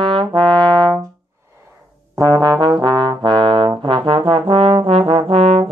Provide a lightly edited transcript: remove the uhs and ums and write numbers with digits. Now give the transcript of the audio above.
(no speech)